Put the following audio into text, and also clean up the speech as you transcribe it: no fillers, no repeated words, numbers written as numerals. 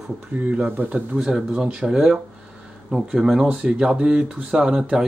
Faut plus la patate douce, elle a besoin de chaleur. Donc maintenant, c'est garder tout ça à l'intérieur.